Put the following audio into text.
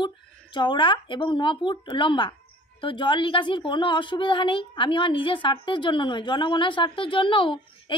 চওড়া এবং 9 ফুট লম্বা। তো জল নিকাশির কোনো অসুবিধা নেই। আমি আমার নিজের স্বার্থের জন্য নয়, জনগণের স্বার্থের জন্যও এই।